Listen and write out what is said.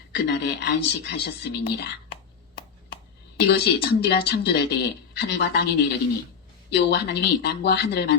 그날에 안식하셨음이니라. 이것이 천지가 창조될 때에 하늘과 땅의 내력이니 여호와 하나님이 땅과 하늘을